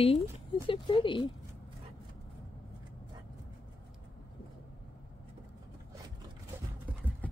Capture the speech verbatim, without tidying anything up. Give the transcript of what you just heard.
See? Isn't it pretty?